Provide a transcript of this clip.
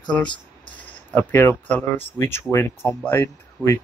Colors are a pair of colors which, when combined with